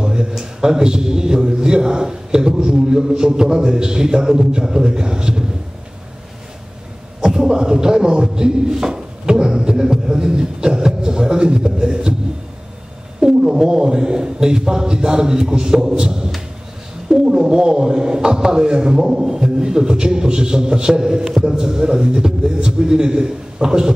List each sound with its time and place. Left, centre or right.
0.0 s a sound: centre
0.4 s a man's voice: centre
7.2 s a man's voice: centre
13.2 s a man's voice: centre
15.9 s a sound: centre
17.1 s a man's voice: centre